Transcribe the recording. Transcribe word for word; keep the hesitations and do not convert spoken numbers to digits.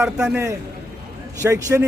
अर्थाने शैक्षणिक.